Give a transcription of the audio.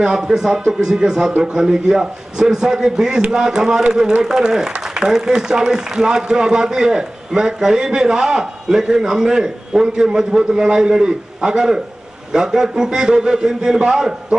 आपके साथ तो किसी के साथ धोखा नहीं किया। सिरसा की 20 लाख हमारे जो वोटर है, 35-40 लाख जो आबादी है, मैं कहीं भी रहा लेकिन हमने उनकी मजबूत लड़ाई लड़ी। अगर घग्गर टूटी दो दो तीन तीन बार तो।